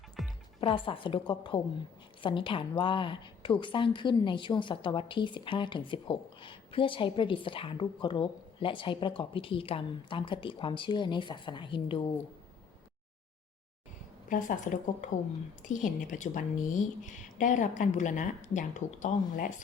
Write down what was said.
ปราสาทสด๊กก๊อกธม สันนิษฐานว่าถูกสร้างขึ้นในช่วงศตวรรษที่ 15-16 เพื่อใช้ประดิษฐานรูปเคารพและใช้ประกอบพิธีกรรมตามคติความเชื่อในศาสนาฮินดู ปราสาทสด๊กก๊อกธมที่เห็นในปัจจุบันนี้ ได้รับการบูรณะอย่างถูกต้องและ